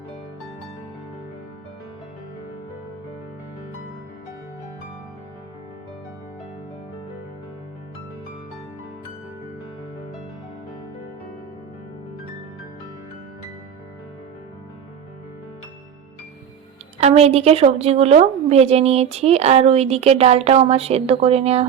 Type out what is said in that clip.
আমি এদিকে সবজিগুলো ভেজে নিয়েছি, আর ওইদিকে ডালটাও আমার সেদ্ধ করে নেওয়া।